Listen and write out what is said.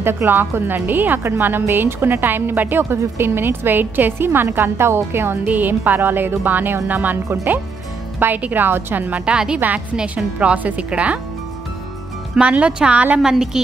Clock ఉందండి. అక్కడ మనం వేయించుకున్న టైంని బట్టి ఒక 15 మినిట్స్ వెయిట్ చేసి మనకంతా ఓకే ఉంది, ఏం పర్వాలేదు, బాగానే ఉన్నాం అనుకుంటే బయటికి రావచ్చు అనమాట. అది వ్యాక్సినేషన్ ప్రాసెస్. ఇక్కడ మనలో చాలా మందికి